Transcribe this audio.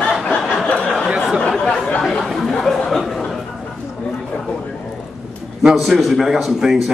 No, seriously, man, I got some things